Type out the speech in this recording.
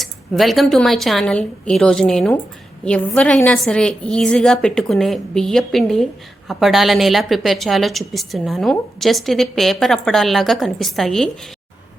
Welcome to my channel. ఈరోజు నేను ఎవరైనా సరే ఈజీగా పెట్టుకునే బియ్యపిండి అప్పడాలను ఎలా ప్రిపేర్ చేయాలో చూపిస్తున్నాను. జస్ట్ ఇది పేపర్ అప్పడాల్లాగా కనిపిస్తాయి.